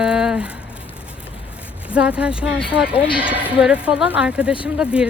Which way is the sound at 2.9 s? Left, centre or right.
Left.